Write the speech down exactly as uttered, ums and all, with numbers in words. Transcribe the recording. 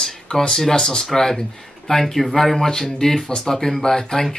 Consider subscribing. Thank you very much indeed for stopping by. Thank you.